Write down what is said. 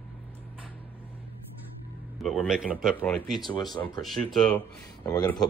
But we're making a pepperoni pizza with some prosciutto, and we're gonna put